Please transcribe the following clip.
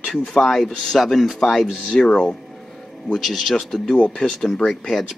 25750, which is just the dual piston brake pads.